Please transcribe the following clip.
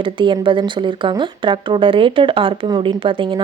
1080ன்னு சொல்லியிருக்காங்க. டிராக்டரோட rated RPM அப்படின்னு பார்த்தீங்கன்னா.